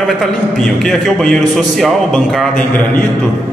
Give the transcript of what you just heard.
Vai estar limpinho, ok? Aqui é o banheiro social, bancada em granito.